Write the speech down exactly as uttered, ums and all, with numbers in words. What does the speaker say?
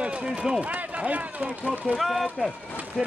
La saison à une cinquante-sept. C'est